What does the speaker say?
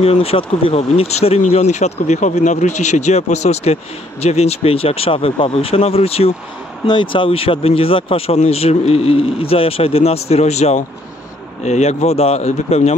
Milionów świadków Jehowy. Niech 4 miliony świadków Jehowy nawróci się. Dzieje apostolskie 9:5, jak Szaweł Paweł się nawrócił. No i cały świat będzie zakwaszony. Izajasza 11 rozdział, jak woda wypełnia.